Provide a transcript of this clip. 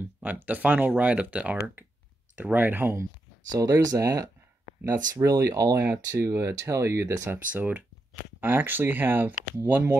The final ride of the arc, the ride home. So there's that. That's really all I have to tell you this episode. I actually have one more.